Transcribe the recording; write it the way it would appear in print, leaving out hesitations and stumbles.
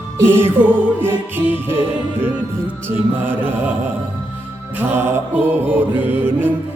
이후의 기회를 잊지 마라. 타오르는.